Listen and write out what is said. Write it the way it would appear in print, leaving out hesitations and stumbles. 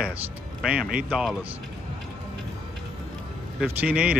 Bam, $8. 15.80.